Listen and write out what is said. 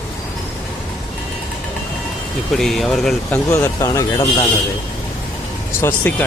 இப்படி அவர்கள் தங்குவதற்கான இடம்தான் அது. ஸ்வஸ்திக்.